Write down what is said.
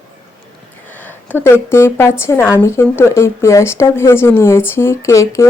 তো দেখতেই পাচ্ছেন আমি কিন্তু এই পেঁয়াজটা ভেজে নিয়েছি। কে কে